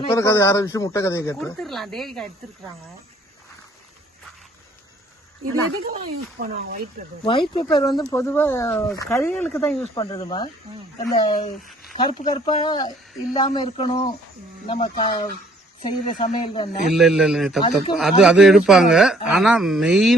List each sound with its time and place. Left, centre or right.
0.0 s speech: centre
6.4 s speech: right
7.3 s speech: centre
11.0 s speech: left
11.9 s speech: centre
16.9 s speech: centre